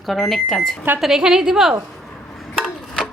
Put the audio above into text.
কর, অনেক কাজ। তাড়াতাড়ি এখানেই দিব।